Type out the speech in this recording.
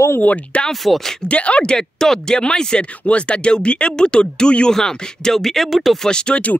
Own was downfall. All their thought, their mindset was that they will be able to do you harm. They will be able to frustrate you.